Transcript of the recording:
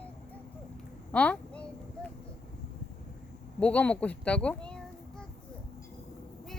어? 뭐가 먹고 싶다고?